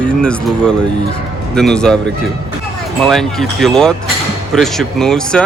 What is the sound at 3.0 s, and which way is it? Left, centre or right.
A man's voice, centre.